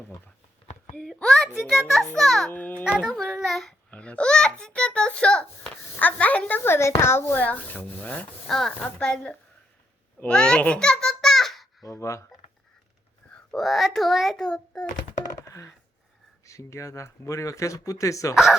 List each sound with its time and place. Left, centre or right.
1.0 s a child's voice: centre
2.5 s a woman's voice: left
3.0 s a child's voice: centre
3.9 s a child's voice: left
6.0 s a woman's voice: left
6.7 s speech: left
7.4 s a woman's voice: left
8.4 s a child's voice: centre
10.8 s a sound: centre
11.9 s speech: left
13.5 s a child's voice: centre
14.4 s a child's voice: centre
15.4 s coin: left
16.5 s speech: left